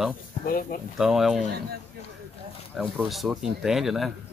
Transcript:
Então é um professor que entende, né?